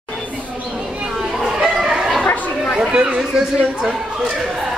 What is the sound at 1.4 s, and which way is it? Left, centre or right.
Chicken, centre.